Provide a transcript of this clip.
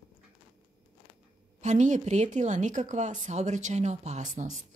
Pa nije prijetila nikakva saobraćajna opasnost.